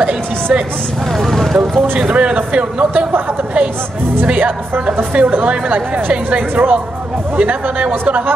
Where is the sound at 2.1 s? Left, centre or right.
Right.